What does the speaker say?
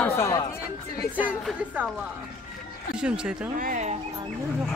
Chin.